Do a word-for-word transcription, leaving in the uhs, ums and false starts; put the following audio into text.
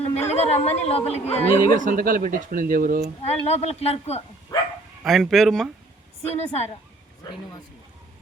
మెల్లిగా రమ్మని లోపలికి. మీ దగ్గర సంతకాలు పెట్టించుకునేది ఎవరు? ఆ, లోపల క్లర్క్. ఆయన పేరుమా? Seenu sir.